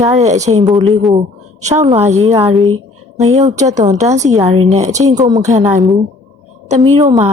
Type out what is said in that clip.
ရတဲ့အချိန်ပိုလေးကိုလျှောက်လွှာရေးတာတွေငရုတ်ကြက်သွန်တန်းစီတာတွေနဲ့အချိန်ကုန်မခံနိုင်ဘူး။သမီးတို့မှာ။